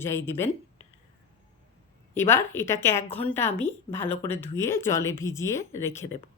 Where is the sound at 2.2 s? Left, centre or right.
Centre.